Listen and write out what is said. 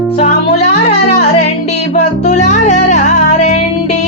స్వాములారా రండి, భక్తులారా రండి.